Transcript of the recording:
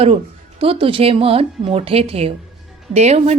करून तू तुझे मन मोठे ठेव. देव.